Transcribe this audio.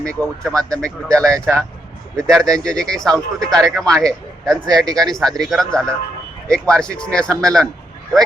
व उच्च माध्यमिक विद्यालयाच्या विद्यार्थ्यांचे जे काही सांस्कृतिक कार्यक्रम आहे, त्यांचं या ठिकाणी सादरीकरण झालं. एक वार्षिक स्नेहसंमेलन किंवा.